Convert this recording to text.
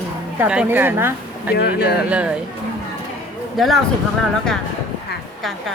แต่ตัวนี้เห็นไหม อันนี้เยอะเลย เดี๋ยวเราสูตรของเราแล้วกัน ค่ะ กลาง